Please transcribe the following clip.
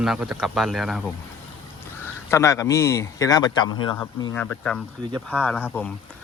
น้าก็จะกลับบ้านแล้วนะครับผม ท่านนายกับมีเฮ็ดงานประจำพี่น้องครับ มีงานประจำคือเย็บผ้านะครับผม